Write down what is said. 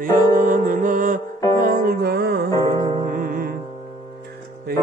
Yalanına aldandım.